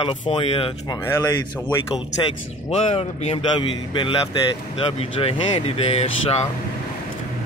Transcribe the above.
California, from LA to Waco, Texas. Well, the BMW been left at WJ Handy Dash shop.